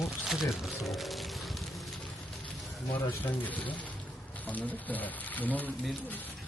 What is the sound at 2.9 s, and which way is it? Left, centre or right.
Speech, left.